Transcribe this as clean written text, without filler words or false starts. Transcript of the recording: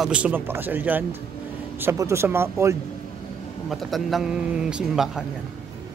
Gusto magpakasal dyan. Isa po to sa mga old, matatandang simbahan yan.